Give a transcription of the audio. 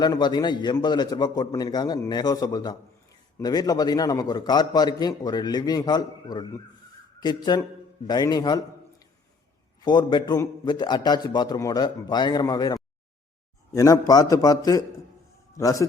பார்த்தீங்கன்னா 80 லட்ச ரூபாய் கோட் பண்ணியிருக்காங்க. நெகோசபிள் தான். இந்த வீட்டில் பார்த்தீங்கன்னா நமக்கு ஒரு கார் பார்க்கிங், ஒரு லிவிங் ஹால், ஒரு kitchen, dining hall, 4 bedroom with attach பாத்ரூமோட பயங்கரமாகவே ஏன்னா பார்த்து பார்த்து ரசிச்சு.